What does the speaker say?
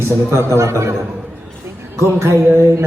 Natatawa talaga. Kung kayo'y